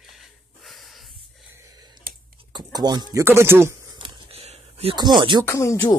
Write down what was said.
Come on, you're coming too. You come on, you're coming too.